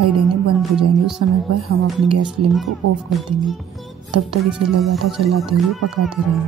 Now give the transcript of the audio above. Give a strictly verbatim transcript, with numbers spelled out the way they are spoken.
देने बंद हो जाएंगे। उस समय पर हम अपनी गैस फ्लेम को ऑफ कर देंगे। तब तक इसे लगातार चलाते हुए पकाते रहेंगे।